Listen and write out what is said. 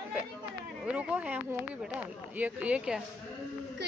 रुको, है होंगी बेटा। ये क्या है?